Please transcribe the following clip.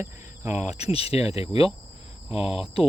충실해야 되고요. 또.